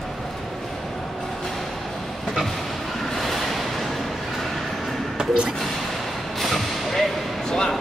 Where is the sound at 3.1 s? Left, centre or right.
Centre.